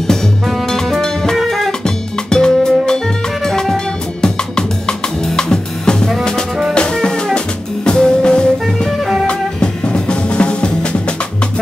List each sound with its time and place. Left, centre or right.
2.2 s music: centre
9.0 s music: centre
9.3 s music: left